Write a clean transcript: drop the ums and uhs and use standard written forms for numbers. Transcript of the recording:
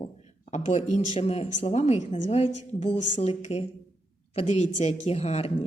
Або іншими словами їх називають буслики. Подивіться, які гарні.